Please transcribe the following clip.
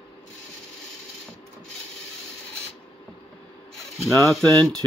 Nothing